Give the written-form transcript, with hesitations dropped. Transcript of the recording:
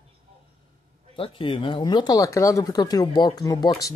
Tá aqui, né? O meu tá lacrado porque eu tenho no box.